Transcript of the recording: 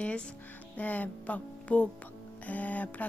Bu.